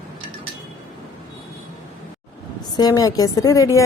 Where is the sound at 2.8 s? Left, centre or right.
Centre.